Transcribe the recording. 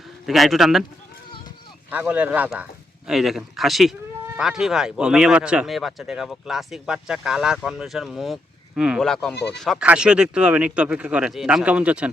দেখি আরেকটু টান দেন। ছাগলের রাজা। এই দেখেন খাসি। পাঠি ভাই। ও, মেয়ে বাচ্চা? মেয়ে বাচ্চা দেখাবো, ক্লাসিক বাচ্চা, কালার কম্বিনেশন, মুখ, গোলা কম্বল সব। খাসিও দেখতে পাবেন, একটু অপেক্ষা করেন। দাম কেমন চাচ্ছেন?